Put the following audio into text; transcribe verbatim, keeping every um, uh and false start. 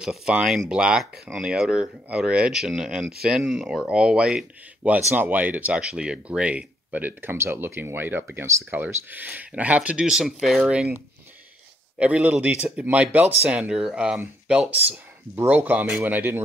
A fine black on the outer outer edge and, and thin, or all white. Well, it's not white, it's actually a gray, but it comes out looking white up against the colors. And I have to do some fairing. Every little detail. My belt sander um, belts broke on me when I didn't